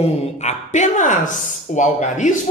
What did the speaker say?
Com apenas o algarismo.